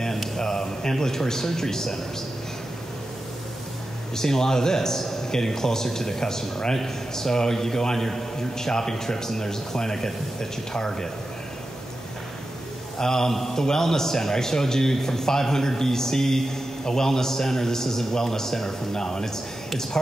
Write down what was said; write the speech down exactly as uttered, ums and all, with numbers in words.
And um, ambulatory surgery centers. You're seeing a lot of this, getting closer to the customer, right? So you go on your, your shopping trips and there's a clinic at, at your Target. Um, the wellness center, I showed you from five hundred B C, a wellness center. This is a wellness center from now, and it's, it's part